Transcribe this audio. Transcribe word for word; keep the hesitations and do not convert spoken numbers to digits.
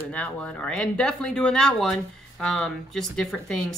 Doing that one, or I am definitely doing that one. Um, just different things.